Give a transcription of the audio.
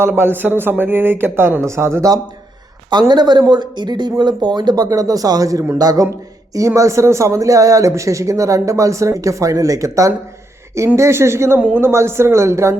മത്സരം സമനിലയിലേക്ക് എത്താനാണ് സാധ്യത. അങ്ങനെ വരുമ്പോൾ ഇരു ടീമുകളും പോയിന്റ് പങ്കിടുന്ന സാഹചര്യമുണ്ടാകും. ഈ മത്സരം സമനിലയായാലും ശേഷിക്കുന്ന രണ്ട് മത്സരങ്ങൾക്ക് ഫൈനലിലേക്ക് എത്താൻ. ഇന്ത്യ ശേഷിക്കുന്ന 3 മത്സരങ്ങളിൽ 2